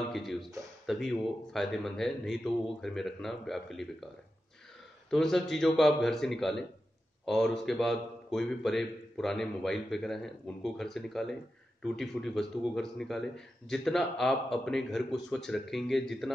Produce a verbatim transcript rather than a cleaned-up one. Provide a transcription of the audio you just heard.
कीजिए उसका, तभी वो फ़ायदेमंद है, नहीं तो वो घर में रखना आपके लिए बेकार है। तो उन सब चीज़ों को आप घर से निकालें और उसके बाद कोई भी परे पुराने मोबाइल वगैरह हैं उनको घर से निकालें, टूटी फूटी वस्तु को घर से निकालें। जितना आप अपने घर को स्वच्छ रखेंगे, जितना।